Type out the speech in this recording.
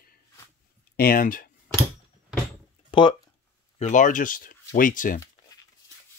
And put your largest weights in.